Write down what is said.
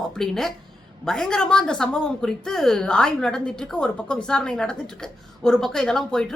அப்படின்னு பயங்கரமா அந்த சம்பவம் குறித்து ஆய்வு நடந்துட்டு இருக்கு. ஒரு பக்கம் விசாரணை நடந்துட்டு இருக்கு, ஒரு பக்கம் இதெல்லாம் போயிட்டு.